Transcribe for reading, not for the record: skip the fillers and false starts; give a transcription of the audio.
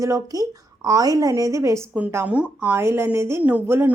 ఇందులోకి ఆయిల్ అనేది వేసుకుంటాము. ఆయిల్ అనేది నువ్వుల.